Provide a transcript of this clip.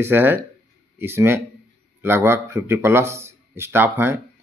से है। इसमें लगभग 50+ स्टाफ हैं।